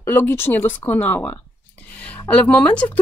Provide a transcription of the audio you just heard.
Logicznie doskonałe. Ale w momencie, w